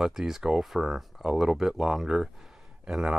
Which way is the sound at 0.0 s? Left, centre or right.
Centre.